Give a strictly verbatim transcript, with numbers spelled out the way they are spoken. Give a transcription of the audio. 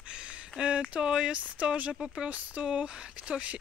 To jest to, że po prostu ktoś